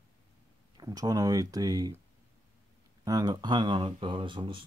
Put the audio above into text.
I'm trying to read the... Hang on, guys, I'm just...